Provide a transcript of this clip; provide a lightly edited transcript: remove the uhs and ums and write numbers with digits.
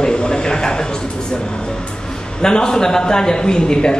Che è la Carta Costituzionale. La nostra è una battaglia quindi per